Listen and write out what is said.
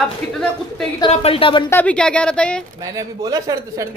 अब कितने कुत्ते की तरह पलटा बंटा भी क्या कह रहा था ये? मैंने अभी बोला शर्त।